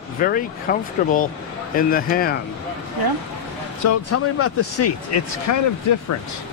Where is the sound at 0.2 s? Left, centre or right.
Centre.